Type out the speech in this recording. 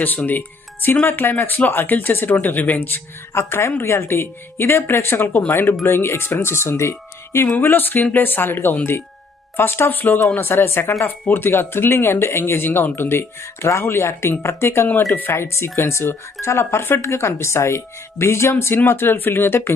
చేస్తుంది. Cinema climax లో అఖిల్ చేసేటువంటి రివెంజ్, ఆ క్రైమ్ రియాలిటీ ఇదే ప్రేక్షకులకు mind blowing experience ఇస్తుంది. ఈ మూవీలో స్క్రీన్ ప్లే సాలిడ్గా ఉంది. ఫస్ట్ హాఫ్ స్లోగా ఉన్నా సరే సెకండ్ హాఫ్ పూర్తిగా థ్రిల్లింగ్ అండ్ ఎంగేజింగ్గా ఉంటుంది. రాహుల్ యాక్టింగ్, ప్రత్యేకంగా ఫైట్ సీక్వెన్స్ చాలా పర్ఫెక్ట్గా కనిపిస్తాయి. BGM cinema thriller feeling అయితే.